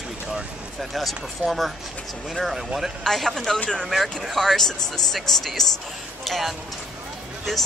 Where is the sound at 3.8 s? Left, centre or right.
Centre.